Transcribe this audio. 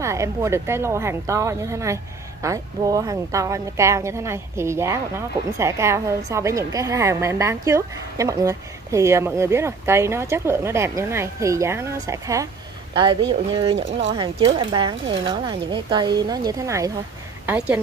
Mà em mua được cái lô hàng to như thế này. Đấy, vô hàng to như cao như thế này thì giá của nó cũng sẽ cao hơn so với những cái hàng mà em bán trước nha mọi người. Thì mọi người biết rồi, cây nó chất lượng nó đẹp như thế này thì giá nó sẽ khác. Đây, ví dụ như những lô hàng trước em bán thì nó là những cái cây nó như thế này thôi. Đấy, trên.